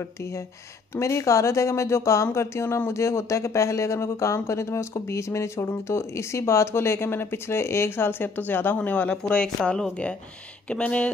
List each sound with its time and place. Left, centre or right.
0.0 s speech: left; by 11.1 s centre